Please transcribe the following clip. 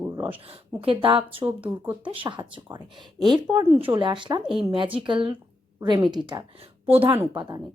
রস মুখের দাগ ছোপ দূর করতে সাহায্য করে। এরপর চলে আসলাম এই ম্যাজিক্যাল রেমেডিটার প্রধান উপাদানে।